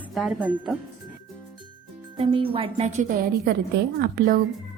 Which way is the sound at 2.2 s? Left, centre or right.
Right.